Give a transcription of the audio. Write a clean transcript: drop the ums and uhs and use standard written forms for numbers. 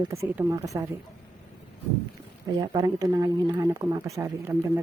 Kasi ito, mga kasari. Kaya parang ito na nga yung hinahanap ko, mga kasari. Ramdam na.